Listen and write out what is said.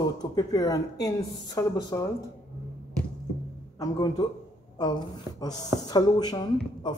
So to prepare an insoluble salt, I'm going to have a solution of